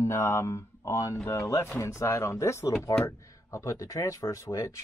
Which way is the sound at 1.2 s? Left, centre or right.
Left.